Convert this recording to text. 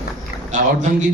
অর্ধাঙ্গিনী।